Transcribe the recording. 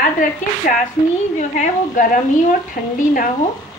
याद रखिए चाशनी जो है वो गर्म ही हो, ठंडी ना हो।